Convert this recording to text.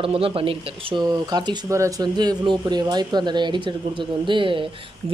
தான் பண்ணியிருக்காரு. ஸோ கார்த்திக் சுப்பராஜ் வந்து இவ்வளோ பெரிய வாய்ப்பு அந்த எடிட்டர் கொடுத்தது வந்து.